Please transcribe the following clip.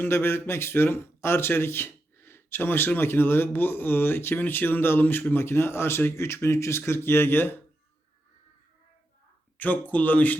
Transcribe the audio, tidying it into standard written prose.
Bunu da belirtmek istiyorum. Arçelik çamaşır makineleri. Bu 2003 yılında alınmış bir makine. Arçelik 3340 YG. Çok kullanışlı.